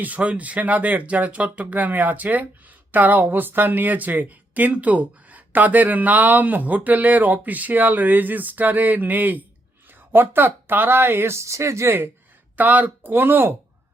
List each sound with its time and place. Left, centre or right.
0.0 s speech: right
12.5 s speech: right